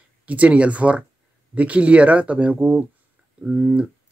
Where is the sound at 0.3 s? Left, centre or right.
Right.